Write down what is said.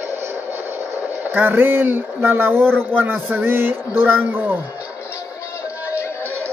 Carril La Labor, Guanaceví, Durango.